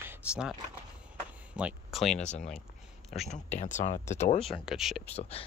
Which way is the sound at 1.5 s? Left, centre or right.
Centre.